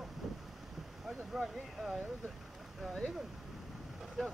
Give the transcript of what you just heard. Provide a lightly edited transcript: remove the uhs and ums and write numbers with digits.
I just rang, was it Evan?